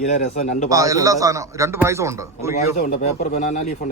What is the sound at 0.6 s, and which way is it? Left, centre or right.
A man's voice, centre.